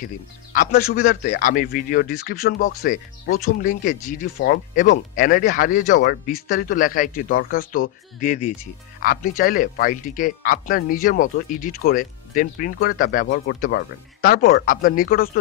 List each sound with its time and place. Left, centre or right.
1.2 s speech: centre